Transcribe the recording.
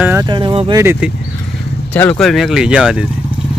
અટાણામાં પડી હતી, ચાલો કોઈ એકલી જવા દીધી.